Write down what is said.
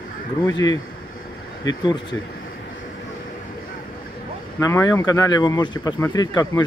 Грузии и Турции. На моем канале вы можете посмотреть, как мы